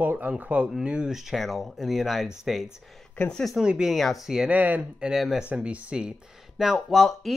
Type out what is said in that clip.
Quote-unquote news channel in the United States, consistently beating out CNN and MSNBC. Now, while